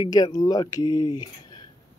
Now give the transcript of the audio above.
Get lucky.